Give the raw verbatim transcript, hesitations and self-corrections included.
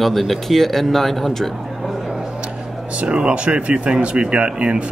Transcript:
On the Nokia N nine hundred. So I'll show you a few things we've got in.